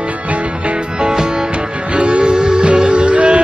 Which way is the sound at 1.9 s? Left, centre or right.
Right.